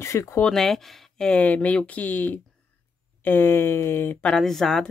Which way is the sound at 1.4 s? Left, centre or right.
Left.